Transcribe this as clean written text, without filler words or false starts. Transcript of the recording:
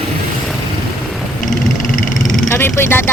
Kami po'y.